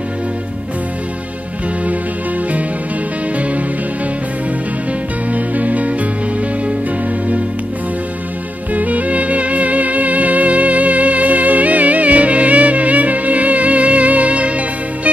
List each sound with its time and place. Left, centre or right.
3.3 s music: right
5.3 s music: right
8.7 s music: right